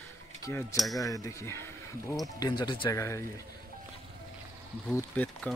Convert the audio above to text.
क्या जगह है देखिए, बहुत डेंजरस जगह है ये, भूत प्रेत का।